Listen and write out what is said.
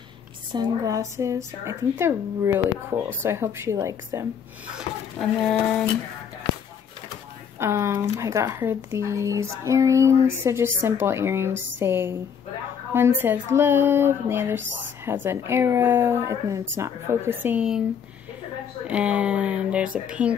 sunglasses. I think they're really cool, so I hope she likes them. And then I got her these earrings. So just simple earrings. Say one says love and the other has an arrow, and it's not focusing. And there's a pink.